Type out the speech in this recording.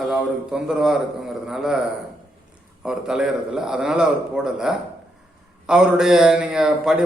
அது அவருக்கு தொந்தரவாக இருக்குங்கிறதுனால அவர் தலையிடறதில்ல, அதனால் அவர் போடலை. அவருடைய நீங்கள்.